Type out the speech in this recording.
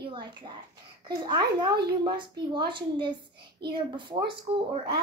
You like that. Because I know you must be watching this either before school or